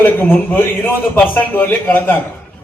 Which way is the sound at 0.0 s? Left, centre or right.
Left.